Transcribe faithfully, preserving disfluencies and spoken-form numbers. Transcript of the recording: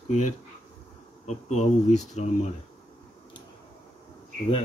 Square up to આવું વિસ્તરણ મળે. હવે.